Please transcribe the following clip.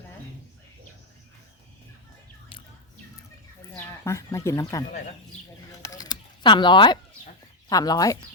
มา มากิ๋นนำกั๋น 300 300